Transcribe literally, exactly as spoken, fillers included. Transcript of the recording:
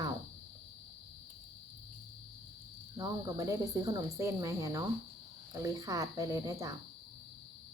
น้องก็บ่ได้ไปซื้อขนมเส้นมาแฮะเนาะ ก็เลยขาดไปเลยนะเจ้า